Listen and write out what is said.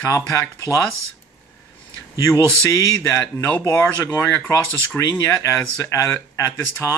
Compact Plus. You will see that no bars are going across the screen yet at this time.